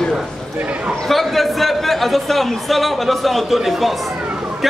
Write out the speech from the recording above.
FARDC mpe azosala mosala, bazosala autodéfense.